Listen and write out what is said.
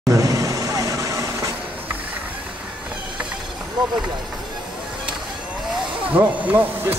No, no.